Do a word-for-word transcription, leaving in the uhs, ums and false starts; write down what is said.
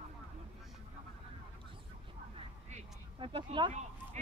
Vai passi là?